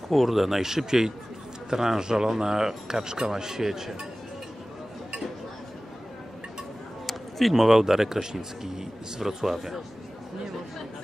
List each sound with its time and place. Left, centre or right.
0.1 s speech: centre
7.1 s a sound: centre
7.5 s speech: centre